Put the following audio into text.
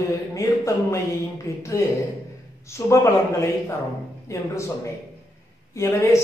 நீர்த்தன்மையையும் பெற்று சுபபலன்களை தரும் என்று சொன்னேன். எனவே